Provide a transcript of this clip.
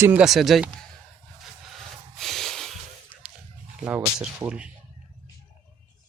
সিম গাছে যাই, লাউ গাছের ফুল।